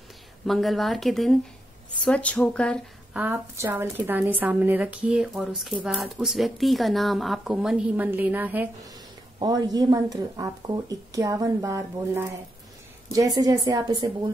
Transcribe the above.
मंगलवार के दिन स्वच्छ होकर आप चावल के दाने सामने रखिए और उसके बाद उस व्यक्ति का नाम आपको मन ही मन लेना है और ये मंत्र आपको 51 बार बोलना है। जैसे जैसे आप इसे बोलते